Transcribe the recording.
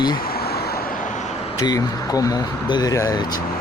Тим, кому довіряють.